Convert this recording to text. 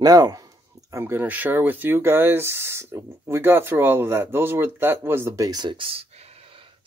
Now, I'm going to share with you guys, we got through all of that. That was the basics.